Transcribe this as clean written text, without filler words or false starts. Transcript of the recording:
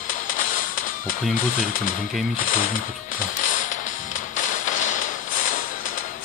오프닝부터 이렇게 무슨 게임인지 보여주니까 좋다.